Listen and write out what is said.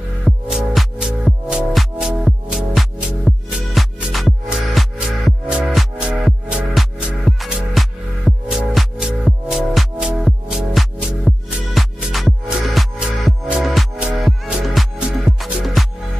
(no speech)